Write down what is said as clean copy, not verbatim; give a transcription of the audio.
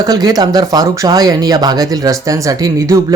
दखल घेत आमदार फारुख शहा यांनी या भागातील रस्त्यांसाठी निधी उपलब्ध.